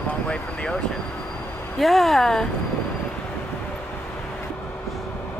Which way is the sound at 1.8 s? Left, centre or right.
Centre.